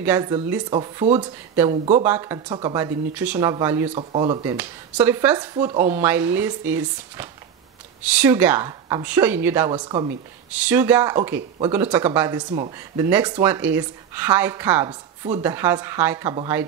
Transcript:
Guys the list of foods, then we'll go back and talk about the nutritional values of all of them. So the first food on my list is sugar. I'm sure you knew that was coming. Sugar. Okay, we're going to talk about this more. The next one is high carbs, food that has high carbohydrates.